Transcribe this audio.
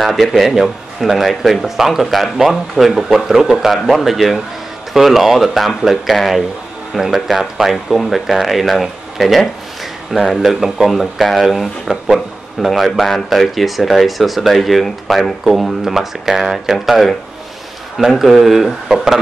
ទៀតគេញោមហ្នឹងហើយ ឃើញព្រះសង្ឃក៏កើតបុណ្យ ឃើញព្រះពុទ្ធរូបក៏កើតបុណ្យ ដែលយើងធ្វើល្អទៅតាមផ្លូវកាយនឹង ដោយការថ្វាយបង្គំ ដោយការអីហ្នឹង ឃើញទេណា លើកតម្កុំដង្កើងព្រះពុទ្ធនឹងឲ្យបានទៅជាសិរីសួស្តី យើងថ្វាយបង្គំនមស្ការអញ្ចឹងទៅ ហ្នឹងគឺប្រព្រឹត្ត។